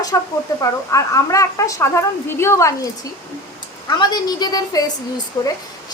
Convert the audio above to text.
সব করতে পারো। আর আমরা একটা সাধারণ ভিডিও বানিয়েছি আমাদের নিজেদের ফেস ইউজ করে।